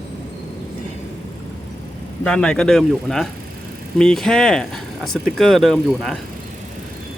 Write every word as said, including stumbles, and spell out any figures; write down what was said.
ด้านในก็เดิมอยู่นะ มีแค่สติกเกอร์เดิมอยู่นะ